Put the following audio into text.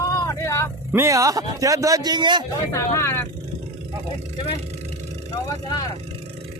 นี่เหรอ นี่เหรอ เจอตัวจริงเหรอ 135นะ ใช่ไหม เราวัชระ